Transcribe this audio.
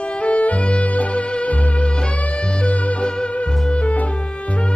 (no speech)